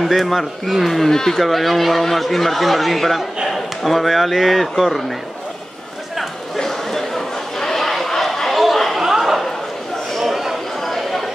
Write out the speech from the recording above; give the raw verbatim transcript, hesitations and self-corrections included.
De Martín, pica el balón, balón Martín, Martín, Martín para, vamos a ver, Alex, córner.